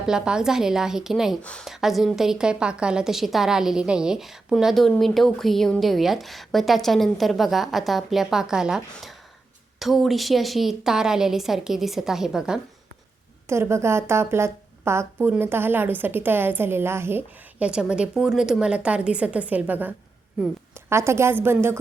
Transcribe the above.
आपला पाक झालेला आहे की नाही. अजून तरी काय पाकाला तशी तार आलेली नाही आहे. पुन्हा 2 मिनटं उकळी येऊन देऊयात व त्याच्यानंतर बघा आता आपल्या पाकाला थोडीशी अशी तार आलेली सारखी दिसत आहे बघा. तर बघा आता आपला पाक पूर्णतः लाडूसाठी तयार झालेला आहे. याच्यामध्ये पूर्ण तुम्हाला तार दिसत असेल बघा. आता गॅस बंद.